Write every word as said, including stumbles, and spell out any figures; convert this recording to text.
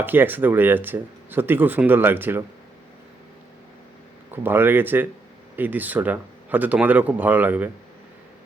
পাখি একসাথে উড়ে যাচ্ছে, সত্যি খুব সুন্দর লাগছিল। খুব ভালো লেগেছে এই দৃশ্যটা, হয়তো তোমাদেরও খুব ভালো লাগবে।